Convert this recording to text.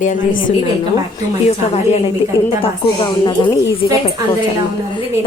వడియాలు తీస్తున్నాను. ఈ యొక్క వడియాలు అయితే ఎంత తక్కువగా ఉన్నా కానీ ఈజీగా పెట్టుకోవచ్చు అనమాట.